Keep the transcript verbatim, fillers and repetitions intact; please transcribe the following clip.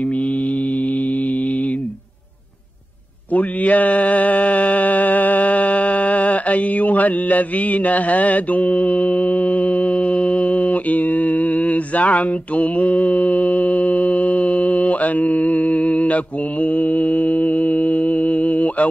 قل يا أيها الذين هادوا إن زعمتم أنكم.